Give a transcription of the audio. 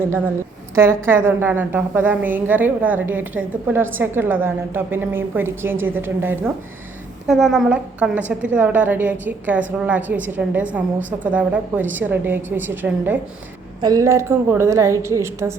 നല്ല തിരക്കായതുകൊണ്ടാണ് കേട്ടോ. അപ്പോൾ അതാ മീൻ കറി ഇവിടെ റെഡി ആയിട്ടുണ്ട്. ഇത് പുലർച്ചയ്ക്കുള്ളതാണ് കേട്ടോ. പിന്നെ മീൻ പൊരിക്കുകയും ചെയ്തിട്ടുണ്ടായിരുന്നു. പിന്നെ അതാ നമ്മളെ കണ്ണച്ചത്തിരി അവിടെ റെഡിയാക്കി കാസറോളിലാക്കി വെച്ചിട്ടുണ്ട്. സമൂസൊക്കെ അവിടെ പൊരിച്ച് റെഡിയാക്കി വെച്ചിട്ടുണ്ട്. എല്ലാവർക്കും കൂടുതലായിട്ട് ഇഷ്ടം.